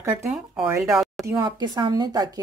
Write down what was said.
करते हैं। ऑयल डालती हूँ आपके सामने ताकि।